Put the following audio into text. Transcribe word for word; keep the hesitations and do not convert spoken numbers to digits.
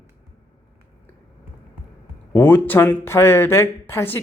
오천팔백팔십.